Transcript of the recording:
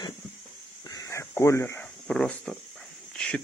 Колір просто.